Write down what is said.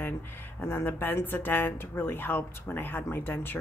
And then the Benzodent really helped when I had my denture